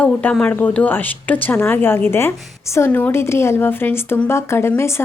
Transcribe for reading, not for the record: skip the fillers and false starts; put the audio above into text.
ಊಟ ಮಾಡ್ಬೋದು, ಅಷ್ಟು ಚೆನ್ನಾಗಿ ಆಗಿದೆ. ಸೊ ನೋಡಿದ್ರಿ ಅಲ್ವಾ ಫ್ರೆಂಡ್ಸ್, ತುಂಬ ಕಡಿಮೆ.